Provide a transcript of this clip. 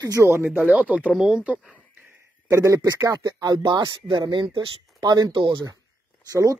Tutti i giorni dalle 8 al tramonto per delle pescate al bass veramente spaventose. Saluti.